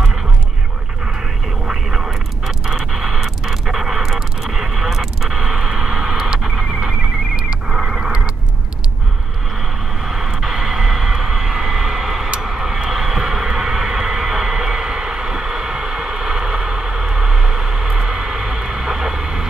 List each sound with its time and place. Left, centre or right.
1.7 s radio: centre
5.3 s a sound: centre
10.0 s vehicle: centre